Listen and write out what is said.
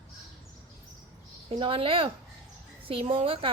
ไปนอนเร็ว 4 โมงก็กลับ